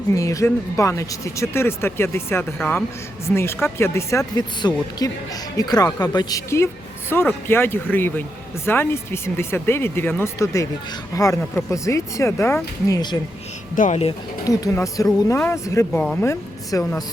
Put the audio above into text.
Ніжин в баночці 450 грам, знижка 50%. Ікра кабачків 45 гривень замість 89,99. Гарна пропозиція, да, Ніжин. Далі тут у нас руна з грибами. Це у нас